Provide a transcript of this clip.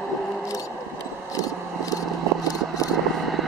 (no speech)